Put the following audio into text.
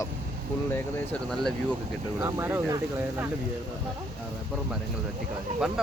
Full ഏകദേശം ഒരു നല്ല വ്യൂ ഒക്കെ കിട്ടും ഇവിടെ. ആ മരം ഒന്ന് വെട്ടിക്കളയാൻ നല്ല വ്യൂ ആയിരുന്നു. ആ റബ്ബർ മരങ്ങൾ വെട്ടിക്കളഞ്ഞു. പണ്ട്.